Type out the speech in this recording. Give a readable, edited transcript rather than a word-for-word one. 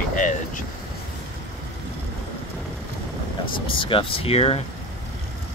Edge. Got some scuffs here.